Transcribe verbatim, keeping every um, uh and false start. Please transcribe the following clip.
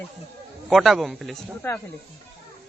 কটা বোম ফেলেছিল? দুটা ফেলেছি।